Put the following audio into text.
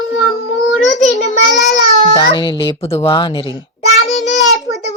3 దినములలో దానిని లేపుదువా అనిరి. దానిని లేపుదువా.